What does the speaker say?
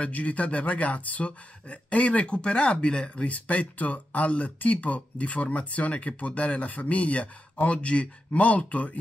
Fragilità del ragazzo è irrecuperabile rispetto al tipo di formazione che può dare la famiglia, oggi molto.